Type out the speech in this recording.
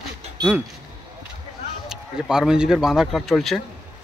এই যে পাওয়ার মিউজিকের বাঁধার কাজ চলছে।